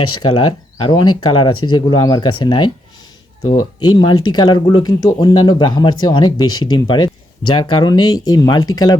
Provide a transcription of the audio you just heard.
Ash colour, আরও অনেক colour আছে যেগুলো আমার কাছে নাই। তো এই মাল্টি কালারগুলো কিন্তু অন্যান্য ব্রাহ্মার চেয়ে অনেক বেশি ডিম পাড়ে, যার কারণেই এই মাল্টি কালার।